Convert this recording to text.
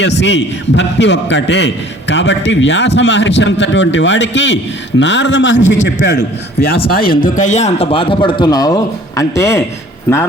భక్తి ఒక్కటే. కాబట్టి వ్యాస మహర్షి అంతటువంటి వాడికి నారద మహర్షి చెప్పాడు, వ్యాస ఎందుకయ్యా అంత బాధపడుతున్నావు అంటే, నారద